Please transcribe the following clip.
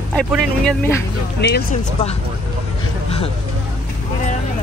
Ahí ponen uñas, mira. Nails and Spa.